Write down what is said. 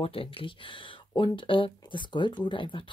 Endlich. Und das Gold wurde einfach